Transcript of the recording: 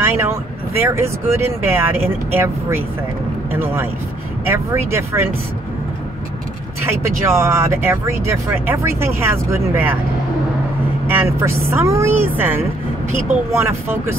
I know there is good and bad in everything in life. Every different type of job, everything has good and bad. And for some reason, people want to focus